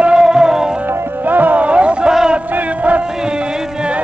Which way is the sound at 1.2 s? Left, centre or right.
Right.